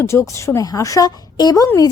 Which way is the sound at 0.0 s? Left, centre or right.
Left.